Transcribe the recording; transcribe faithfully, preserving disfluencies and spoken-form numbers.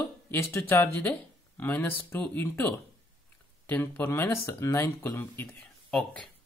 ಎಷ್ಟು ಚಾರ್ಜ್ ಇದೆ? Minus two into ten power minus nine coulomb ಇದೆ. ಓಕೆ.